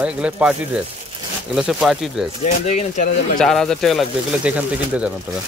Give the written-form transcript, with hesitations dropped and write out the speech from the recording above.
এগুলো party dress, এগুলো হচ্ছে পার্টি ড্রেস। যেখান থেকে কিনেন 4000 লাগবে। 4000 টাকা লাগবে এগুলো যেখান থেকে কিনতে চান আপনারা।